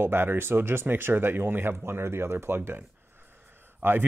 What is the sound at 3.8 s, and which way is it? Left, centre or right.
Speech, right.